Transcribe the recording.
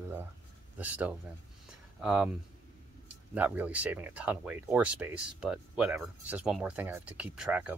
The stove in. Not really saving a ton of weight or space, but whatever. It's just one more thing I have to keep track of.